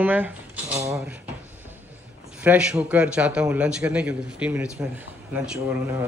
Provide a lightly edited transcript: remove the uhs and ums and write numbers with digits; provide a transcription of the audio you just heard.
मैं और फ्रेश होकर जाता हूँ लंच करने, क्योंकि 15 मिनट्स में लंच ओवर होने वाला।